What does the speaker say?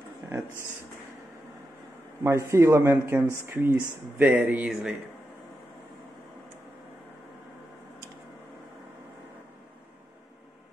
It's my filament can squeeze very easily.